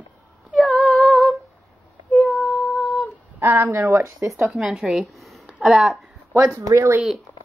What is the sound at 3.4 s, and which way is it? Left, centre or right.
Speech, right.